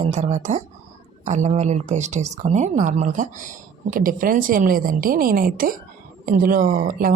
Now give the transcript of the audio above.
తర్వాత అల్లం వెల్లుల్లి పేస్ట్ వేసుకొని నార్మల్గా, ఇంకా డిఫరెన్స్ ఏం లేదండి. నేనైతే ఇందులో.